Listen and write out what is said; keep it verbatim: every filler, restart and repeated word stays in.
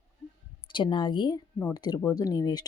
ಚೆನ್ನಾಗಿ ನೋಡ್ತಿರ್ಬೋದು ನೀವು ಎಷ್ಟು.